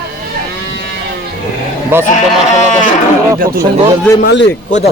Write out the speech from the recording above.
বাছুরটা মাশাআল্লাহ দর্শক বন্ধুরা খুব সুন্দর। যে মালিক।